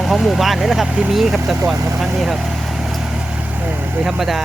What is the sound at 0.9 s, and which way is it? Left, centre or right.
Speech, right.